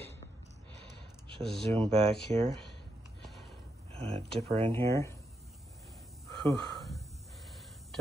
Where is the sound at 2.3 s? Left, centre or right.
Right.